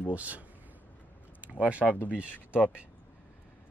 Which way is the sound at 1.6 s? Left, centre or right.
Right.